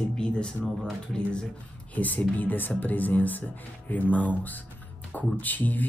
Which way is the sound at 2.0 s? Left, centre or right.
Left.